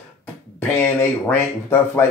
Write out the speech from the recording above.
paying their rent and stuff like